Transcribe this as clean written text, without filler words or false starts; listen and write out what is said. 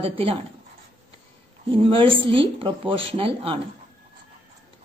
ത്തിലാണ്, inversely proportional ആണ്.